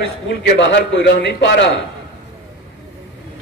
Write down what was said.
School के बाहर कोई रह नहीं पा रहा।